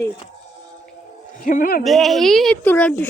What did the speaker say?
দেহি তোরা।